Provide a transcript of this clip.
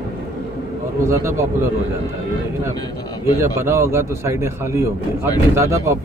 और वो ज़्यादा पॉपुलर हो जाता है। ये देखिए ना, ये जब बना होगा तो साइडें खाली होंगी। अब ये ज़्यादा पॉपुलर।